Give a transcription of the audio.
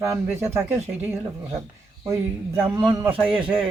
প্রাণ বেঁচে থাকে সেইটাই হলো প্রসাদ। ওই ব্রাহ্মণ মশাই এসে।